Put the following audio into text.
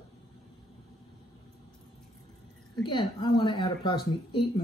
Again, I want to add approximately 8